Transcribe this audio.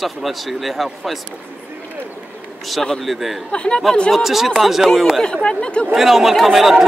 بهذا الشيء اللي في فيسبوك الشغب اللي داير ما قبض حتى شي طنجاوي واحد. فين هما الكاميرات؟